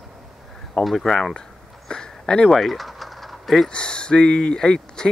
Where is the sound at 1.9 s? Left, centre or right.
Centre.